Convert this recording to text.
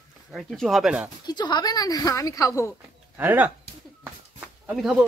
আরে কিছু হবে না। কিছু হবে না, না আমি খাবো। আরে না আমি খাবো।